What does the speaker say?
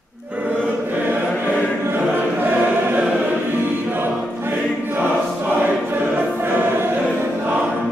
Hört der Engel helle Lieder, klingt das weite Feld entlang.